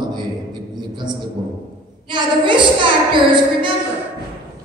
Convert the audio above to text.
De cáncer de colon. Now, the risk factors, remember,